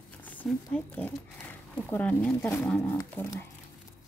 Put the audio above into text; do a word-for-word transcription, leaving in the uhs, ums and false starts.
Sempit ya ukurannya, ntar mama ukur deh.